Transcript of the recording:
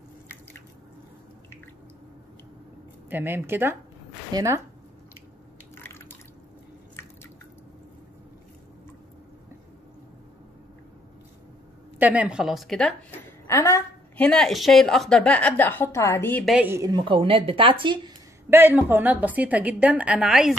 تمام كده. هنا تمام خلاص كده. أنا هنا الشاي الأخضر بقى ابدا أحط عليه باقي المكونات بتاعتي. باقي المكونات بسيطة جدا. أنا عايزه.